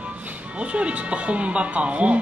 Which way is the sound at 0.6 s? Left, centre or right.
Right.